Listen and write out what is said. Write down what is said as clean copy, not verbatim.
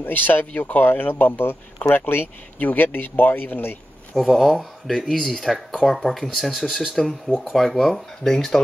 Each side of your car and a bumper correctly, you will get these bar evenly. Overall, the EasyTech car parking sensor system works quite well. The